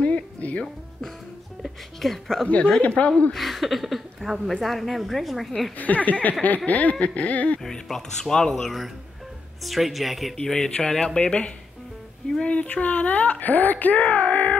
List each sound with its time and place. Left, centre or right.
0.0 s music: left
1.6 s a woman's voice: centre
2.4 s speech: left
3.3 s a woman's voice: centre
5.8 s speech: left
7.7 s speech: centre
9.6 s a woman's voice: centre
10.4 s speech: centre
11.1 s speech: left
14.0 s speech: left